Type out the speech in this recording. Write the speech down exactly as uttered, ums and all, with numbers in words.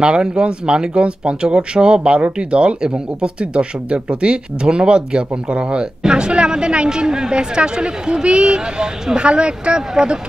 নারায়ণগঞ্জ, মানিকগঞ্জ, পঞ্চগড় সহ বারোটি দল এবং উপস্থিত দর্শকদের প্রতি ধন্যবাদ জ্ঞাপন করা হয়। আসলে আমাদের নাইনটিন ব্যাচটা আসলে খুবই ভালো একটা পদক্ষেপ।